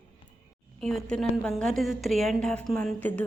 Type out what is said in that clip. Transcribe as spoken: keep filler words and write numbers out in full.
ಇವತ್ತು ನನ್ನ ಬಂಗಾರದ್ದು three and half ಮಂತಿದ್ದು.